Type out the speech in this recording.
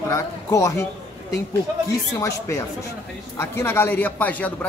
Corre, tem pouquíssimas peças. Aqui na Galeria Pagé do